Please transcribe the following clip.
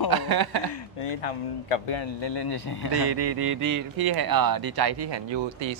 นี่ทำกับเพื่อนเล่นๆเฉยๆ ดีดีดีดีพี่เห็นดีใจที่เห็น you ตี